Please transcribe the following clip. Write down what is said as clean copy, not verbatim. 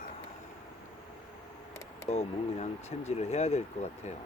오면 그냥 챔질을 해야 될 것 같아요.